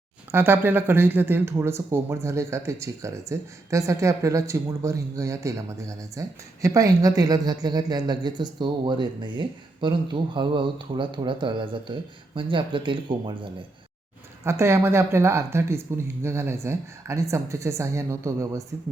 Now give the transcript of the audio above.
आता आपल्याला कढईतलं तेल थोडंसं कोमट झालं आहे का ते चेक करायचं आहे. त्यासाठी आपल्याला चिमूटभर हिंग या तेलामध्ये घालायचं आहे. हे पहा, हिंग तेलात घातल्या घातल्या लगेचच तो वर येत नाही आहे, परंतु हळूहळू थोडा थोडा तळला जातो आहे, म्हणजे आपलं तेल कोमट झालं आहे. आता यामध्ये आपल्याला अर्धा टीस्पून हिंग घालायचा आहे आणि चमच्याच्या साह्यानं तो व्यवस्थित.